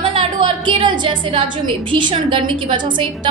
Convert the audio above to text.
तमिलनाडु और केरल जैसे राज्यों में भीषण गर्मी की वजह से।